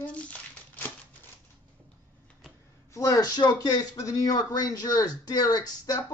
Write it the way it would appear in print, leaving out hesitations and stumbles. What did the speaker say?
Flair Showcase for the New York Rangers, Derek Stepan.